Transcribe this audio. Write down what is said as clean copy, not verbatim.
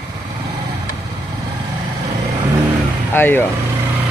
Aí, ó.